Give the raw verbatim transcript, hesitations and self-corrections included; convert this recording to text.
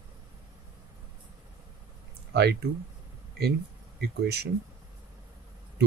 I two in equation two.